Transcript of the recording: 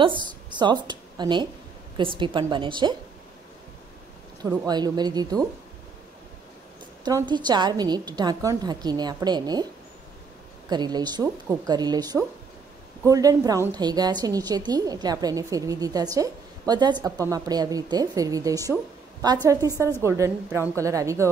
સરસ સોફ્ટ અને ક્રિસ્પી પણ બને છે. થોડું ઓઇલ ઉમેરી દીધું. 3થી 4 મિનિટ ઢાંકણ ઢાંકીને આપણે એને કરી લઈશું, કૂક કરી લઈશું. ગોલ્ડન બ્રાઉન થઈ ગયા છે નીચેથી, એટલે આપણે એને ફેરવી દીધા છે. બધા જ અપ્પમ આપણે આવી રીતે ફેરવી દઈશું. પાછળથી સરસ golden brown colour આવી ગયો.